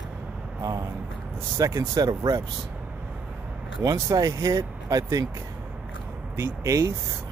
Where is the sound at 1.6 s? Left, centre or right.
Right.